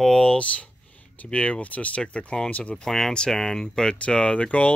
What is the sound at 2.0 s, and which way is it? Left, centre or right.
Speech, left.